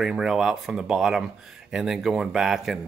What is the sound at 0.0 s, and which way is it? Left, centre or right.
Speech, centre.